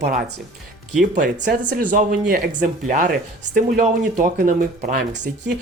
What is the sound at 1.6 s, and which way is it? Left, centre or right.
Speech, right.